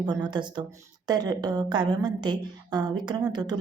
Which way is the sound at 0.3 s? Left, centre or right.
Centre.